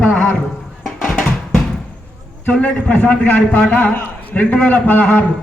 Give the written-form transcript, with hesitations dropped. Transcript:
16 Cholleti Prashanth గారి పాట 2016.